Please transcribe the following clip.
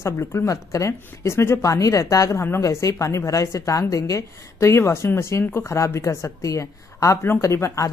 बिल्कुल मत करें। इसमें जो पानी रहता है, अगर हम लोग ऐसे ही पानी भरा इसे टांग देंगे तो ये वॉशिंग मशीन को खराब भी कर सकती है। आप लोग करीबन आधे।